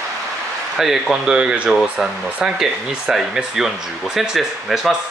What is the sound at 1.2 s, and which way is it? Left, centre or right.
Speech, centre.